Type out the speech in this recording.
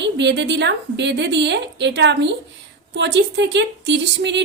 বেঁধে দিলাম। বেঁধে দিয়ে এটা আমি 25 থেকে 30 মিনিট।